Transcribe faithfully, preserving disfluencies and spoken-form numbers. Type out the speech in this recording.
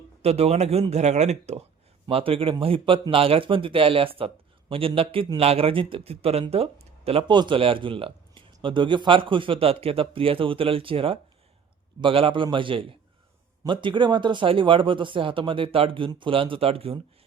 तो दोघांना घेऊन घराकडे निघतो. मात्र इकडे महिपत, नागराज पण तिथे आले असतात. म्हणजे नक्कीच नागराजने तिथपर्यंत त्याला पोहोचवलं अर्जुनला. मग दोघे फार खुश होतात की आता प्रियाचा उतरलेला चेहरा बघायला आपल्याला मजा येईल. मग तिकडे मात्र सायली वाट बघत असते हातामध्ये ताट घेऊन, फुलांचं ताट घेऊन.